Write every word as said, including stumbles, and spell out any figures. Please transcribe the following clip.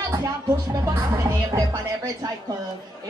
Can't push me, but I'm name them on every title.